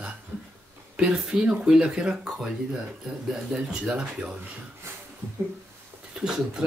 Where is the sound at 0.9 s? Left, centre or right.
Centre.